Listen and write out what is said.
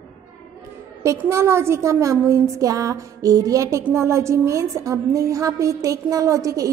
Technology का means क्या? Area technology means अपने यहाँ पे टेक्नोलॉजी के।